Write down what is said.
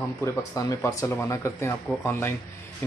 हम पूरे पाकिस्तान में पार्सल रवाना करते हैं। आपको ऑनलाइन।